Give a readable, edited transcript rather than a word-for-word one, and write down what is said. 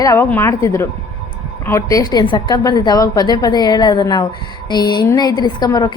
ಅವಾಗ ಮಾಡ್ತಿದ್ರು. ಅವ್ರ ಟೇಸ್ಟ್ ಏನು ಸಖತ್ತು ಬರ್ತಿತ್ತು. ಅವಾಗ ಪದೇ ಪದೇ ಹೇಳೋದು ನಾವು, ಇನ್ನೂ ಇದ್ರೆ ಇಸ್ಕೊಂಬರ್ಬೇಕು.